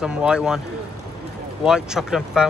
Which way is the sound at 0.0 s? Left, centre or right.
Centre.